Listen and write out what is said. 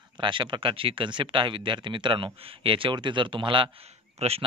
तर अशा प्रकारची कन्सेप्ट आहे विद्यार्थी मित्रांनो. याच्यावरती जर तुम्हाला प्रश्न